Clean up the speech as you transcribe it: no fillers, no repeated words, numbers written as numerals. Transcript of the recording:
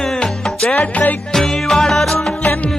வேட்டைக்கு வளரும்.